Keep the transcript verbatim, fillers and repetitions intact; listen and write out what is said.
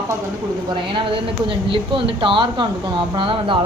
பாப்பாவுக்கு வந்து கொடுக்க போகிறேன். ஏன்னா வந்து இந்த கொஞ்சம் லிப்பு வந்து டார்க்காக இருக்கணும், அப்படின்னா தான் வந்து.